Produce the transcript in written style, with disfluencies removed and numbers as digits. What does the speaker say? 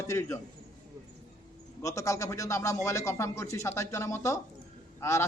30 জন। গতকালকে পর্যন্ত আমরা মোবাইলে কনফার্ম করছি 27 জনের মতো। আর।